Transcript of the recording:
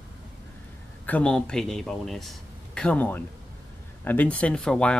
Come on, payday bonus. Come on. I've been saying for a while.